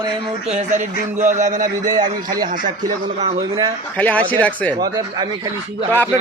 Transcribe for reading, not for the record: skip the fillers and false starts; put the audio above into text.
এই মুহূর্তে হেসারির ডিম দেওয়া যাবে না বিদে আমি খালি হাঁসা খেলে কোনো কাম হইবে না। খালি হাসি রাখছেন? অতএব আমি খালি শুধু তো আপনি।